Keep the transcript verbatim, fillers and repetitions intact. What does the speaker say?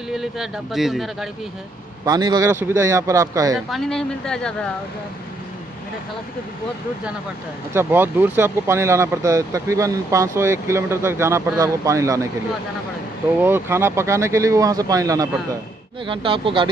ले लेता है डब्बा तो जी, जी। मेरा गाड़ी पे ही है। पानी वगैरह सुविधा यहाँ पर आपका है? इधर पानी नहीं मिलता है ज़्यादा, और मेरे खलासी को बहुत दूर जाना पड़ता है। अच्छा, बहुत दूर से आपको पानी लाना पड़ता है, तकरीबन पाँच सौ एक किलोमीटर तक जाना पड़ता है आपको पानी लाने के लिए। तो जाना पड़ेगा। तो वो खाना पकाने के लिए भी वहाँ से पानी लाना पड़ता है। कितने घंटा आपको गाड़ी?